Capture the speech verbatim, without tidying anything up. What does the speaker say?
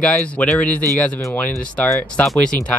Guys, whatever it is that you guys have been wanting to start, stop wasting time.